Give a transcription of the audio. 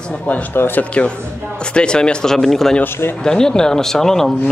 В плане, что все-таки с третьего места уже бы никуда не ушли? Да нет, наверное, все равно нам.